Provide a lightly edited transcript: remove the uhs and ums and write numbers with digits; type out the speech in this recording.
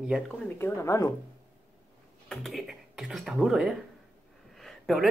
Mirad cómo me quedó la mano. Que esto está duro, ¿eh? Pero no.